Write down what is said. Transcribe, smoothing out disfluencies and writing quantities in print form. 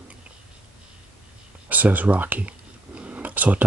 Says Rocky. So.